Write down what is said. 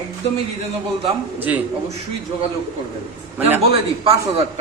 একদমই রিজনেবল দাম। অবশ্যই যোগাযোগ করবেন। মানে বলে দিই 5000।